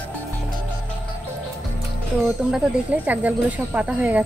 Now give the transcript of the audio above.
তো তোমরা তো দেখলে চাকজালগুলো সব পাতা হয়ে গেছে।